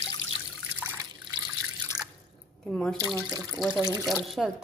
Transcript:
ግማሹን ወተቱን ጨርሼ።